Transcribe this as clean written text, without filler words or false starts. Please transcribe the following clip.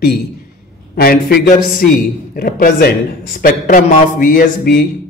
T and figure C represent spectrum of VSB.